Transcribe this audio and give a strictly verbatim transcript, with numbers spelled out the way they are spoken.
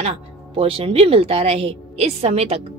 पोषण भी मिलता रहे। इस समय तक।